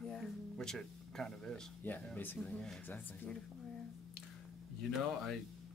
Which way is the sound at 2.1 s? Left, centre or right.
Left.